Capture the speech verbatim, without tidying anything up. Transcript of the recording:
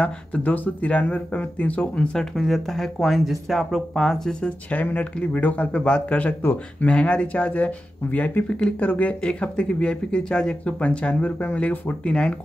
तो दो सौ तिरानवे रुपये में तीन सौ उनसठ मिल जाता है कॉइन, जिससे आप लोग पाँच से छः मिनट के लिए वीडियो कॉल पे बात कर सकते हो। महंगा रिचार्ज है। V I P पे क्लिक करोगे, एक हफ्ते की V I P की रिचार्ज एक सौ पंचानवे रुपये मिलेगी, फोर्टी नाइन।